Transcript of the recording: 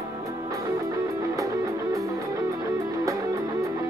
(no speech)